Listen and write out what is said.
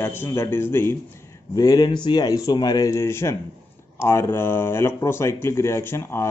Reaction, that is the valency isomerization or electrocyclic reaction or